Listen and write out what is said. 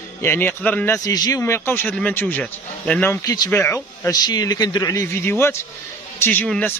يعني يقدر الناس يجيو وما يلقاوش هاد المنتوجات لأنهم كيتباعوا. هادشي اللي كنديروا عليه فيديوهات تيجيو الناس.